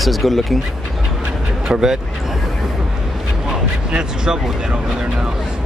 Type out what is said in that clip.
This is good looking Corvette. That's the trouble with that over there now.